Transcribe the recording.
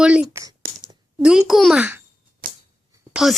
링크 눈꼬마.